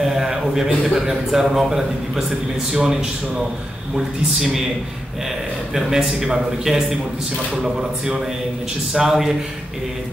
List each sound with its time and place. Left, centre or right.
0.0 s a man's voice: centre
5.8 s a man's voice: centre